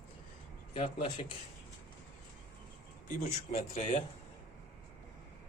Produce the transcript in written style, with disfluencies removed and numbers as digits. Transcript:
Yaklaşık 1,5 metreye.